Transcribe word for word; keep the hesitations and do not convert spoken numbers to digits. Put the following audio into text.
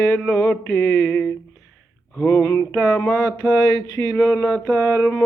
লোটে, ঘোমটা মাথায় ছিল না তার।